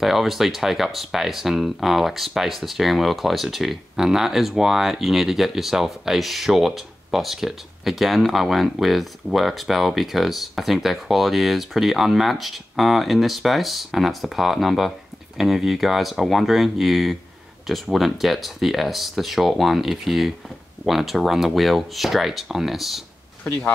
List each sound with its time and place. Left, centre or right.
0.0 s speech: centre
23.4 s speech: left